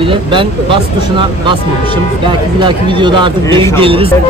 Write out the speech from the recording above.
Ben bas tuşuna basmamışım. Belki bir dahaki videoda artık denk geliriz.